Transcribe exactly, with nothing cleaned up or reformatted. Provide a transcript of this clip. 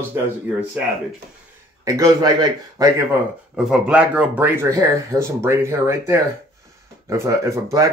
Does it, you're a savage. It goes like like like if a if a black girl braids her hair, here's some braided hair right there. If a if a black